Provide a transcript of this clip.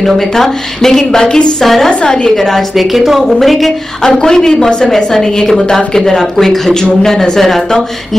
दिनों में था, लेकिन बाकी सारा साल ही अगर आज देखें तो उम्रे के अब कोई भी मौसम ऐसा नहीं है कि मुताफ के अंदर आपको एक हजूम ना नजर आता हो।